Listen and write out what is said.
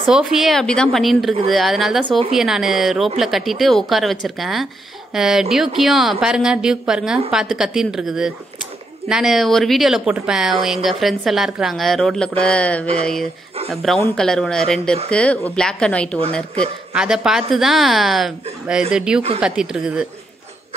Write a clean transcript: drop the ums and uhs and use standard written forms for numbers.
சோஃபியே அப்படி தான் பண்ணிட்டு இருக்குது. அதனால தான் சோஃபியை நான் ரோப்பில் கட்டிட்டு உட்கார வச்சுருக்கேன். டியூக்கியும் பாருங்கள், டியூக் பாருங்கள், பார்த்து கத்தின்னு இருக்குது. நான் ஒரு வீடியோவில் போட்டிருப்பேன், எங்கள் ஃப்ரெண்ட்ஸ் எல்லாம் இருக்கிறாங்க ரோட்டில் கூட ப்ரௌன் கலர் ஒன்று ரெண்டு இருக்குது, black and white ஒன்று இருக்குது. அதை பார்த்து தான் இது டியூக்கு கத்திட்டு இருக்குது.